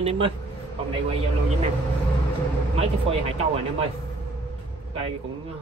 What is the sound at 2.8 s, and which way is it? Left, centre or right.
Speech, centre.